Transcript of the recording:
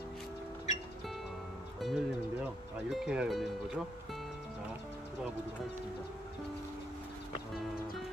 안 열리는데요. 아, 이렇게 해야 열리는 거죠? 자, 들어가 보도록 하겠습니다.